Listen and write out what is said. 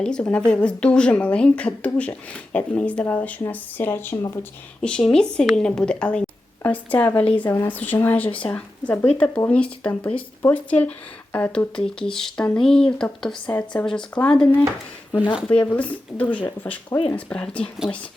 Валізу. Вона виявилась дуже маленька, дуже. Мені здавалося, що у нас всі речі, мабуть, і ще й місце вільне буде, але ні. Ось ця валіза у нас вже майже вся забита, повністю там постіль, тут якісь штани, тобто все це вже складене. Вона виявилась дуже важкою, насправді. Ось.